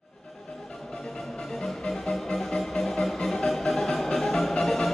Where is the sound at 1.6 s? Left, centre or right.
Centre.